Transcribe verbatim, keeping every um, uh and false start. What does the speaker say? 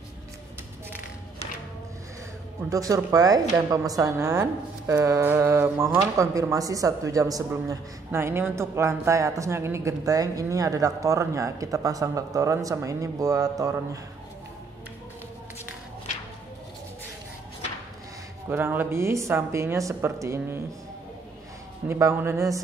Untuk survei dan pemesanan, eh, mohon konfirmasi satu jam sebelumnya. Nah, ini untuk lantai atasnya ini genteng, ini ada dak toren ya. Kita pasang dak toren sama ini buat torennya. Kurang lebih sampingnya seperti ini. Ini bangunannya.